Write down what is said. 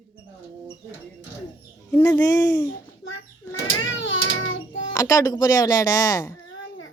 என்னது? அக்கா வீட்டுக்கு போறியா விளையாட?